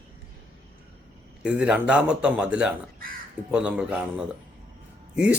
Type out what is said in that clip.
ഇത് രണ്ടാമത്തെ മതിലാണ് ഇപ്പോൾ നമ്മൾ കാണുന്നത്. ഈ